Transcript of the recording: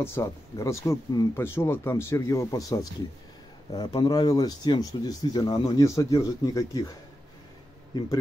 Посад. Городской поселок там Сергиево-Посадский. Понравилось тем, что действительно оно не содержит никаких.